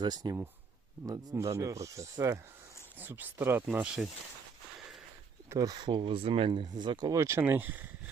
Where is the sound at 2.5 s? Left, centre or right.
Right.